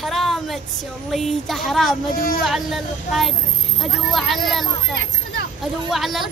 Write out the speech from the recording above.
حرام هادشي والله حتى حرام. هذا هو على القاد، هذا هو على القاد، هذا هو على.